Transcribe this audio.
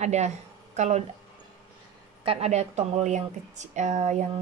Ada, kalau kan ada tombol yang kecil, yang